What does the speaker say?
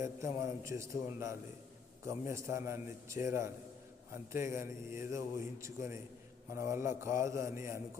ప్రయత్నం మనం చేస్తూ ఉండాలి, గమ్యస్థానాన్ని చేరాలి. అంతేగాని ఏదో ఊహించుకొని మన వల్ల కాదు అని అనుకో.